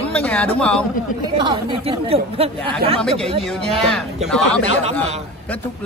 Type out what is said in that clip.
Ở nhà đúng không? Dạ, cảm ơn mấy chị nhiều nha. Đó, bây giờ kết thúc.